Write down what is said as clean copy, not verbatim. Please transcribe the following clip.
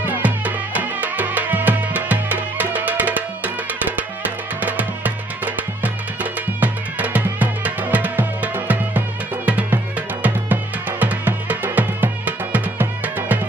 (no speech)